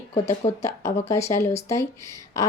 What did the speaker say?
కొత్త కొత్త అవకాశాలు వస్తాయి.